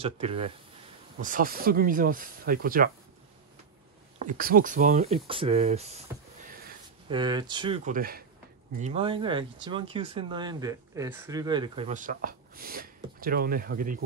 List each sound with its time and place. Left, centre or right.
0.0 s speech: centre
4.2 s speech: right